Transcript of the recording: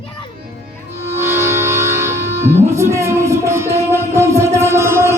वसुदेव सुतं देवं कंसचाणूरमर्दनं.